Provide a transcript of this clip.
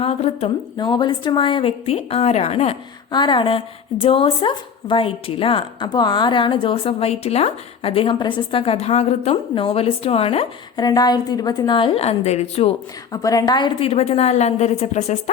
കഥാകൃത്തും നോവലിസ്റ്റുമായ വ്യക്തി ആരാണ്? ആരാണ്? ജോസഫ് വൈറ്റില. അപ്പോൾ ആരാണ് ജോസഫ് വൈറ്റില? അദ്ദേഹം പ്രശസ്ത കഥാകൃത്തും നോവലിസ്റ്റുമാണ്. 2024 അന്തരിച്ചു. അപ്പോൾ 2024 അന്തരിച്ച പ്രശസ്ത